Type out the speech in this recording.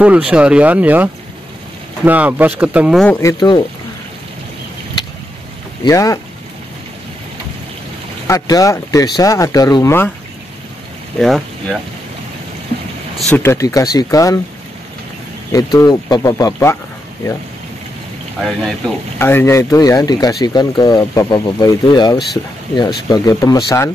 Full seharian ya. Nah, pas ketemu itu ya ada desa, ada rumah ya. Ya. Sudah dikasihkan itu bapak-bapak ya. Airnya itu ya dikasihkan ke bapak-bapak itu ya, ya sebagai pemesan.